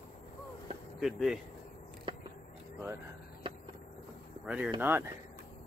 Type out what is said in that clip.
Could be. But ready or not,